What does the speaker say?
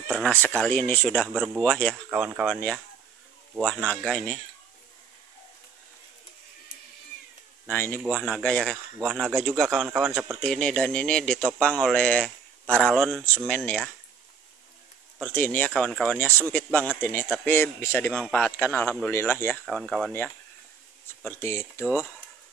Pernah sekali ini sudah berbuah ya kawan-kawan ya, buah naga ini. Nah, ini buah naga ya, buah naga juga kawan-kawan seperti ini, dan ini ditopang oleh paralon semen ya. Seperti ini ya kawan-kawannya, sempit banget ini, tapi bisa dimanfaatkan alhamdulillah ya kawan-kawan ya. Seperti itu.